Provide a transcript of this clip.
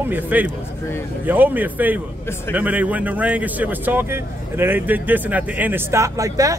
Me a favor. You owe me a favor. Remember they went in the ring and shit was talking, and then they did this, and at the end it stopped like that.